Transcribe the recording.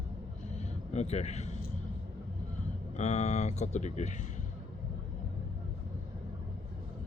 ওকে, কত ডিগ্রি?